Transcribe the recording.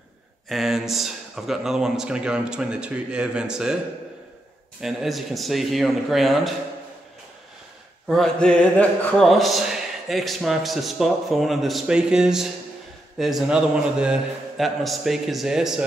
And I've got another one that's going to go in between the two air vents there. And as you can see here on the ground, right there, that cross, X marks the spot for one of the speakers. There's another one of the Atmos speakers there. So